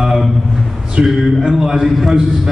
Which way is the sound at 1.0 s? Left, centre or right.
Centre.